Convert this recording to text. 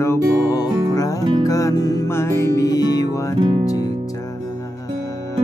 เราบอกรักกันไม่มีวันจืดจาง